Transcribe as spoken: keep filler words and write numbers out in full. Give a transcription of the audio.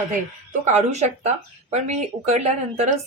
तो काढू शकता, पण मी उकडल्यानंतरच.